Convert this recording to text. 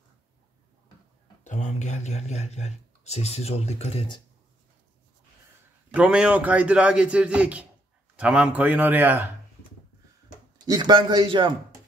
Tamam, gel gel gel gel. Sessiz ol, dikkat et. Romeo, kaydırağı getirdik. Tamam, koyun oraya. İlk ben kayacağım.